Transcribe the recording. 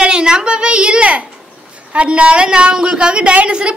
என்னை நம்பவே இல்லை. அதனால நான் உங்களுக்காக டைனோசரை.